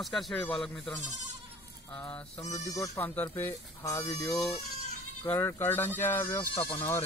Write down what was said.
नमस्कार शेळी पालक मित्रांनो, समृद्धी गोट फार्मतर्फे हा व्हिडिओ करडांच्या व्यवस्थापनावर.